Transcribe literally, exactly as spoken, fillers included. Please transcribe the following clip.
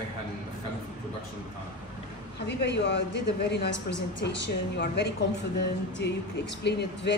هندخله في ال production بتاعنا. Habiba, you are, did a very nice presentation. You are very confident. You explain it very.